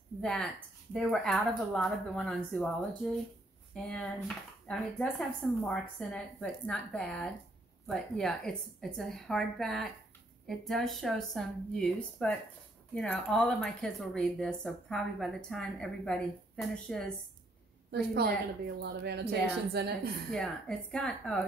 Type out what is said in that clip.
That they were out of a lot of the one on zoology, and I mean, it does have some marks in it, but not bad. But yeah, it's a hardback. It does show some use, but you know, all of my kids will read this, so probably by the time everybody finishes, there's probably going to be a lot of annotations in it. Yeah, it's got, oh,